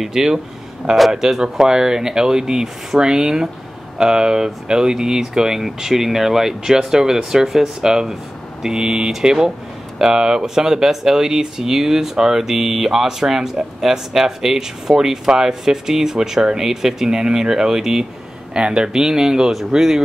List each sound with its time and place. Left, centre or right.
0.0 s speech: centre